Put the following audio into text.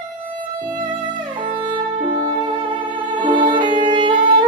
(no speech)